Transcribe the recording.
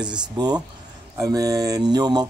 Bo. I mean, ñëw ma.